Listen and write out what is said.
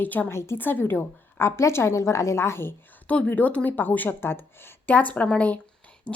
माहितीचा व्हिडिओ आपल्या चॅनलवर आलेला आहे, तो व्हिडिओ तुम्ही पाहू शकतात. त्याचप्रमाणे.